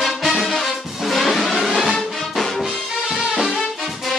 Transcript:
(no speech)